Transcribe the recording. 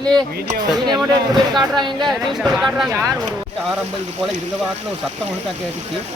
Media மட்டும் எடுத்து போய் காட்டுறாங்க, எங்க நியூஸ் போட்டு காட்டுறாங்க. 6:50 போல் இருந்த வாரத்தில் ஒரு சத்தம் ஒன்று தான் கேட்டுச்சு.